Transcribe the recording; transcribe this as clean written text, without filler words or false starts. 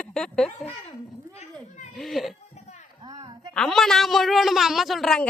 அம்மா நான் முழுவணுமா அம்மா சொல்றாங்க.